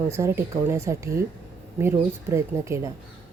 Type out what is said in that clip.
संसार टिकवण्यासाठी मी रोज प्रयत्न केला.